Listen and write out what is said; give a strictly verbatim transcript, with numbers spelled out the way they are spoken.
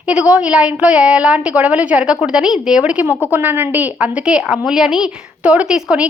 ఇదిగో ఇలా ఇంట్లో ఎలాంటి గొడవలు జరగకూడదని దేవుడికి మొక్కుకున్నానండి. అందుకే అమూల్యని తోడు తీసుకొని.